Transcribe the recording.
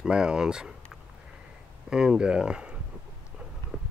Mounds. And